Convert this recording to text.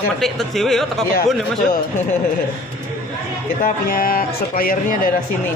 Petik dhewe ya teko kebun ya, Mas ya. Kita punya suppliernya daerah sini.